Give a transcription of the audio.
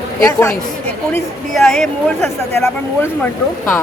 19. 19 हे मोल्ड्स असतात, त्याला आपण मोल्ड्स म्हणतो.